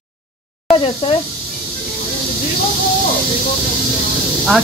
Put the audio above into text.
됐어요? 늙어서. 아.